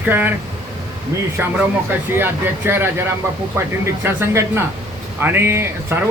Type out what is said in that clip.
नमस्कार, मी शामराव मोकाशी, अध्यक्ष, राजाराम बापू पाटील रिक्षा संघटना आणि सर्व.